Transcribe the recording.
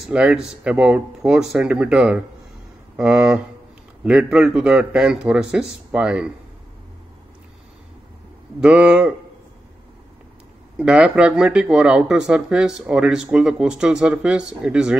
Lies about 4 cm lateral to the 10th thoracic spine. The diaphragmatic or outer surface, or it is called the costal surface, it is